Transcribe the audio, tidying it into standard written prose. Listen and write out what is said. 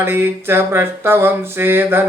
ച പൃഷ്ഠവംശേധ.